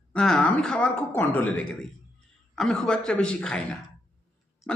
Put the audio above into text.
হ্যাঁ, আমি খাবার খুব কন্ট্রোলে রেখে দিই, আমি খুব একটা বেশি খাই না। মানে।